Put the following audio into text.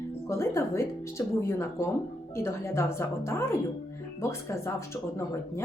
Коли Давид ще був юнаком і доглядав за отарою, Бог сказав, що одного дня